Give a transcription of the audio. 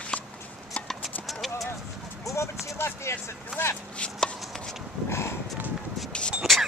Move over to your left, Anderson. Your left.